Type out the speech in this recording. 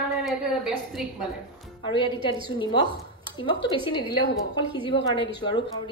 কাৰণে এইটো এটা বেষ্ট ট্ৰিক মানে। আৰু ইয়াত এতিয়া দিছোঁ নিমখ। নিমখটো বেছি নিদিলেও হ'ব, অকল সিজিবৰ কাৰণে দিছোঁ। আৰু।